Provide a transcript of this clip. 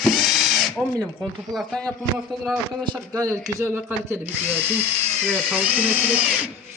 10 milim kontrplaktan yapılmaktadır arkadaşlar. Gayet güzel ve kaliteli bir güvercin ve tavuk kümesidir.